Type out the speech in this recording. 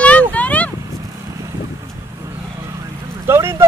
दौडिन।